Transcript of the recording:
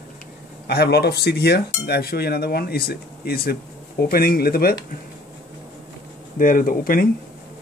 I have a lot of seed here. I show you another one. Is opening a little bit. There is the opening.